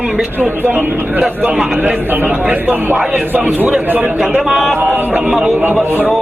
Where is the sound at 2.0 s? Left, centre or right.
Right.